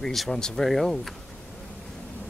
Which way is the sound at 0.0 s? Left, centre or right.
Centre.